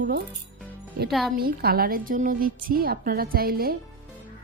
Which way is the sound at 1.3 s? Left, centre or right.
Right.